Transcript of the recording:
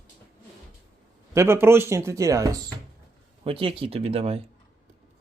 Тебе прочні, ти теряєш. Хоч які тобі давай.